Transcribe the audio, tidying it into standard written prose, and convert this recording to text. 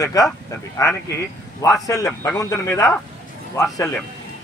యొక్క తండ్రి. ఆయనకి వాత్సల్యం, భగవంతుని మీద వాత్సల్యం.